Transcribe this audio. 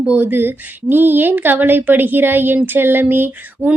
போது நீ ஏன் கவலைப்படுகிறாய் என் செல்லமே? உன்